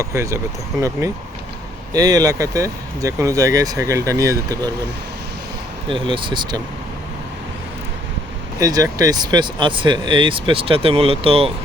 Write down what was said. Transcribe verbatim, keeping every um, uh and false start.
হয়ে যাবে, তখন আপনি এই এলাকাতে যে কোনো জায়গায় সাইকেলটা নিয়ে যেতে পারবেন। এই হলো সিস্টেম। এই যে একটা স্পেস আছে, এই স্পেসটাতে মূলত।